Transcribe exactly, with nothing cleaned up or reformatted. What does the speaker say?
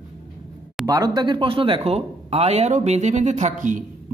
বারো দাগের প্রশ্ন দেখো, আইআরও বেঁধে বেঁধে থাকি।